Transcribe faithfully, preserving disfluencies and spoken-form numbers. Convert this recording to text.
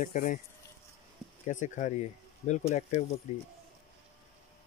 Check करें कैसे खा रही है, बिल्कुल एक्टिव बकरी।